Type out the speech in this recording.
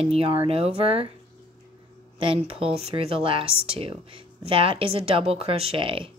And yarn over, then pull through the last two. That is a double crochet.